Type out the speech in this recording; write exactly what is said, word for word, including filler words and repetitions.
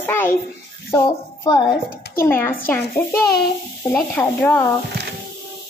Size. So first, Kimaya's chance is there. So let her draw.